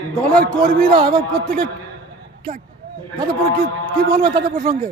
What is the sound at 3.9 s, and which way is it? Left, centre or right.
Speech, centre.